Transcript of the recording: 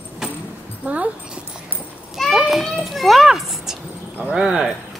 Mom? Frost. All right.